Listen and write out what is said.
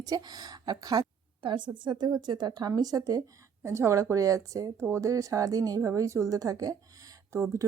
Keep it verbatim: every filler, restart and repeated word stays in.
আর খা তার সাথে সাথে হচ্ছে তার ঠাম্মির সাথে ঝগড়া করে যাচ্ছে। তো ওদের সারাদিন এইভাবেই চলতে থাকে। তো ভিডিও।